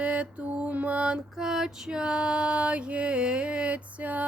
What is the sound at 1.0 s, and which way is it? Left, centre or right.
Music, centre.